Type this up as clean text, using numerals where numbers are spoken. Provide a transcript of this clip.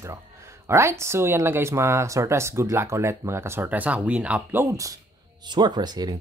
Draw. Alright, so yan lang guys mga kasortres. Good luck ulit mga kasortres ha. Win uploads. Swertres heading.